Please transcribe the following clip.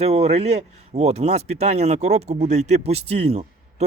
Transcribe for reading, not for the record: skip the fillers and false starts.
Реле, от, в нас питання на коробку буде йти постійно.